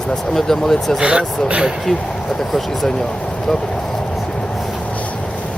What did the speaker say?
Нас. А ми будемо молитися за вас, за батьків, а також і за нього. Добре?